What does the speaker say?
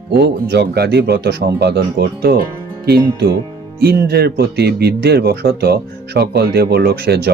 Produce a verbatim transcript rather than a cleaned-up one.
ও যজ্ঞাদি ব্রত সম্পাদন করত, কিন্তু ইন্দ্রের প্রতি বিদ্বেষবশত সকল দেবলোক সে।